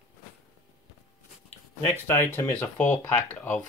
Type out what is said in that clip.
Next item is a 4-pack of